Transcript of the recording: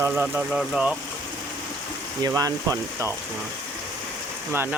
ลก อยู่บ้านฝนตกเนาะ บ้าน